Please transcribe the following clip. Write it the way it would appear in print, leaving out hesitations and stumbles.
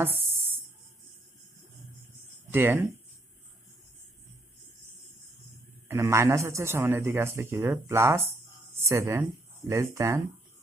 10, এখানে মাইনাস আছে, সামনের দিকে আসলে কি হবে? Plus 7 less than.